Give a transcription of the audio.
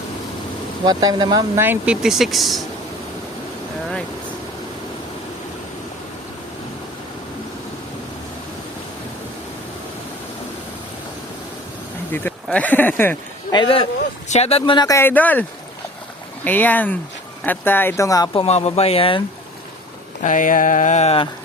What time na, ma'am? 9:56. Alright. Ay, dito. Idol, shoutout muna kay Idol. Ayan. At ito nga po, mga babayan ay.